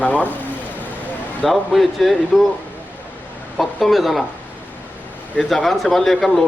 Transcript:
Dangor. Jahok, mui ecche idu hottome jana. Ei jagan seballi ekkan lo.